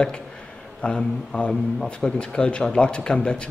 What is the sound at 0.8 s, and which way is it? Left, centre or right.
A man's voice, left.